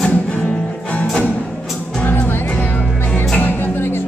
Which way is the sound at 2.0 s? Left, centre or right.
Left.